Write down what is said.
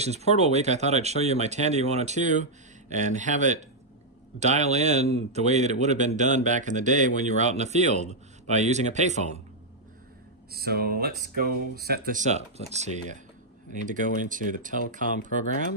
Portable Week, I thought I'd show you my Tandy 102 and have it dial in the way that it would have been done back in the day when you were out in the field by using a payphone. So let's go set this up. Let's see. I need to go into the Telcom program.